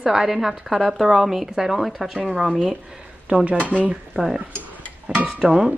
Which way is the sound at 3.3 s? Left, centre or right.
Right.